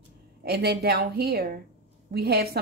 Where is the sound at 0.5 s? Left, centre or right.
Right.